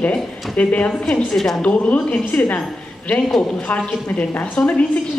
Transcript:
Ve beyazı temsil eden, doğruluğu temsil eden renk olduğunu fark etmelerinden sonra 1800